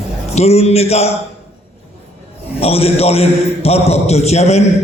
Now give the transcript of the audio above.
তরুণ নেতা, আমাদের দলের ভারপ্রাপ্ত চেয়ারম্যান।